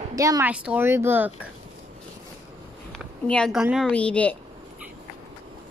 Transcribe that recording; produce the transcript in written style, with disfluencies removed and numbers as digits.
They're my storybook. We are gonna read it.